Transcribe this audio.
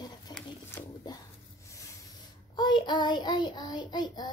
Kayaknya itu udah. Ay, ay, ay, ay, ay, ay.